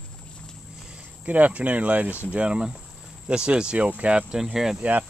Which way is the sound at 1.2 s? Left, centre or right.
Right.